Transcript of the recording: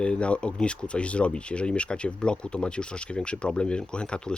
na ognisku coś zrobić. Jeżeli mieszkacie w bloku, to macie już troszeczkę większy problem, więc kuchenka